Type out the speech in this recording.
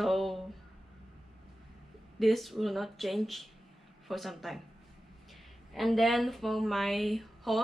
So this will not change for some time. And then for my